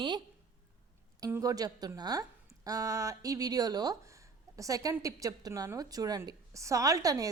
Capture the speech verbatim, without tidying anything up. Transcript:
ఇంకోటి చెప్తున్నా, ఈ వీడియోలో సెకండ్ టిప్ చెప్తున్నాను చూడండి. సాల్ట్ అనేది.